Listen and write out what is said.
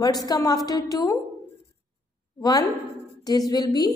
What's come after 2? 1. This will be